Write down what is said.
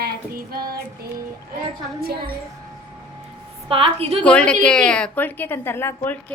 Happy birthday spark ಇದು. Cold cake ಅಂತಾರಲ್ಲ, cold.